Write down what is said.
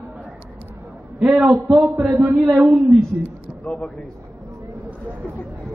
Era ottobre 2011. Dopo Cristo.